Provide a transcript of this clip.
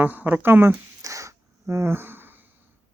Роками.